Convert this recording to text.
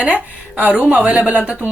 Room available ಅಂತ.